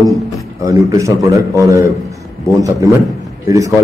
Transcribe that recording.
Nutritional product or a bone supplement. It is called.